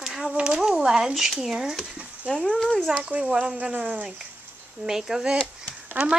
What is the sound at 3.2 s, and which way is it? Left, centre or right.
Speech, centre.